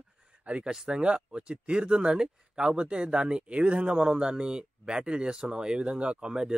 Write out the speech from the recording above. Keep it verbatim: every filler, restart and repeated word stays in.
అది ఖచ్చితంగా వచ్చి తీరుతుందండి. కాకపోతే దాన్ని ఏ విధంగా మనం దాన్ని బ్యాటిల్ చేస్తున్నాం, ఏ విధంగా కంబాట్.